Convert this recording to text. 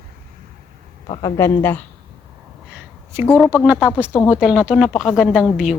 Napakaganda. Siguro pag natapos tong hotel na to, napakagandang view.